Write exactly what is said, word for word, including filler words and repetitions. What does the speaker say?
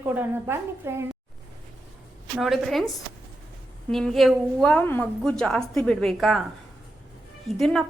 ಕೊಡೋಣ ಬನ್ನಿ ಫ್ರೆಂಡ್ಸ್. ನೋಡಿ ಫ್ರೆಂಡ್ಸ್, ನಿಮಗೆ ಹೂವು ಮಗ್ಗು ಜಾಸ್ತಿ ಬಿಡಬೇಕಾ? ಇದನ್ನು.